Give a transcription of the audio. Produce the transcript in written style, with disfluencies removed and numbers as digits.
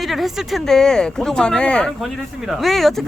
일을 했을 텐데 그동안에 엄청나게 많은 건의를 했습니다. 왜 여태까지.